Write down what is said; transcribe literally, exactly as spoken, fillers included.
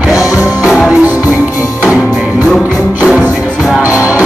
Everybody's squeaky clean, they looking just exact.